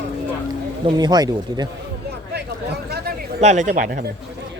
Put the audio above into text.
นมมีห้อยดูดอยู่เด้อ ไล่อะไรจะบาทนะครับเนี่ย